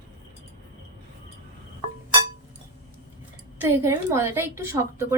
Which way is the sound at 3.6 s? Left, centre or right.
Centre.